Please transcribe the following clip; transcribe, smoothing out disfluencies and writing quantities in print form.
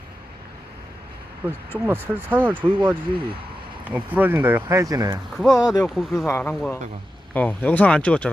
조금만 살살 조이고 하지. 부러진다. 이거 하얘지네. 그봐, 내가 거기 그래서 안 한 거야. 영상 안 찍었잖아.